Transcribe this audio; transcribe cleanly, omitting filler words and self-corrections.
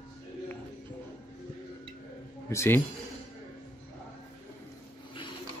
You see?